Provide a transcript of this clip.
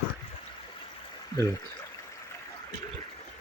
Evet.